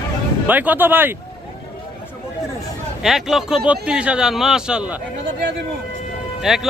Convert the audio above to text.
ভাই কত ভাই? 1,32,000। মাশাআল্লাহ। 1।